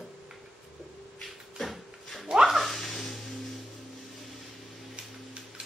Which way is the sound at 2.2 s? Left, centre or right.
Centre.